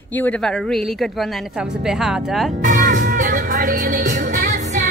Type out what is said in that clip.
You would have had a really good one then if that was a bit harder. There's a party in the USA.